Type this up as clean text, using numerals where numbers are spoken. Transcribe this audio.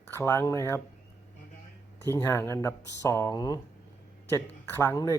ครั้งนะครับ ทิ้งห่างอันดับ 2 7 ครั้งด้วย